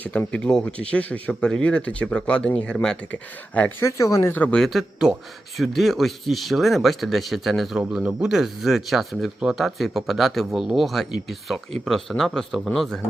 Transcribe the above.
Чи там підлогу, чи ще щось, щоб перевірити, чи прокладені герметики. А якщо цього не зробити, то сюди ось ці щілини, бачите, де ще це не зроблено, буде з часом, з експлуатації попадати волога і пісок. І просто-напросто воно згниє.